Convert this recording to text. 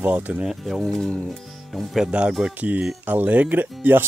Walter, né? É um pé d'água que alegra e